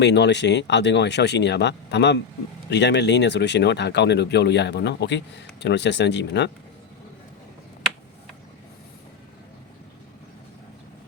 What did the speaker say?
မှိန်သွားလို့ရှိရင်အားသွင်းကောင်းရှောက်ရှိနေရပါ။ဘာမှဒီတိုင်းပဲလင်းနေဆိုလို့ရှိရင်တော့ဒါကောင်းတယ်လို့ပြောလို့ရတယ်ပေါ့နော်။ Okay ကျွန်တော်ဆက်စမ်းကြည့်မယ်နော်။